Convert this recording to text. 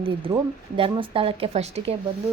ಬಂದಿದ್ದರು. ಧರ್ಮಸ್ಥಳಕ್ಕೆ ಫಸ್ಟಿಗೆ ಬಂದು.